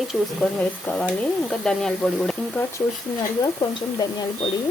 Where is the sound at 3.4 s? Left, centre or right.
Left.